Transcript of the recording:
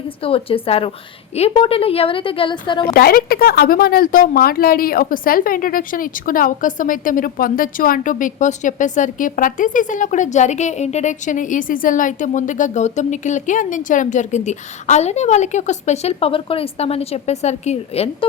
వచ్చేసారు. ఈ పోటీలో ఎవరైతే గెలుస్తారో డైరెక్ట్ గా అభిమానులతో మాట్లాడి ఒక సెల్ఫ్ ఇంట్రడక్షన్ ఇచ్చుకునే అవకాశం అయితే మీరు పొందొచ్చు అంటూ బిగ్ బాస్ చెప్పేసరికి ప్రతి సీజన్ లో కూడా జరిగే ఇంట్రడక్షన్ ఈ సీజన్ లో అయితే ముందుగా గౌతమ్ నిఖిల్కి అందించడం జరిగింది. అలానే వాళ్ళకి ఒక స్పెషల్ పవర్ కూడా ఇస్తామని చెప్పేసరికి ఎంతో